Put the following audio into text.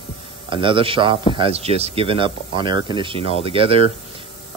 Another shop has just given up on air conditioning altogether.